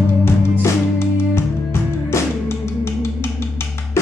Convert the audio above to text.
To you.